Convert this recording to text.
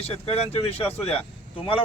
शेतकऱ्यांचे विषय असू द्या, तुम्हाला.